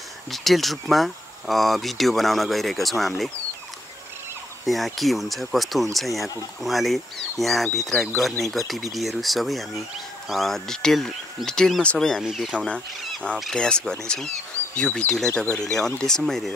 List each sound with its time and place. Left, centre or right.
0.3 s speech: centre
4.6 s speech: centre
12.2 s speech: centre
12.4 s speech: centre